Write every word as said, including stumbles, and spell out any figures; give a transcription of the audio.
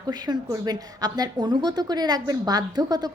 আকর্ষণ করবেন, আপনার অনুগত করে রাখবেন, বাধ্যগত।